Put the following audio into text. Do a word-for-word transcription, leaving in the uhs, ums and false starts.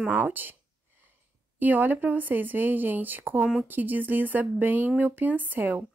Esmalte. E olha pra vocês verem, gente, como que desliza bem meu pincel.